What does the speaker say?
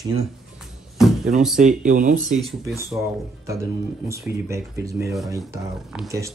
Eu não sei se o pessoal tá dando uns feedback pra eles melhorar e tal, em questão.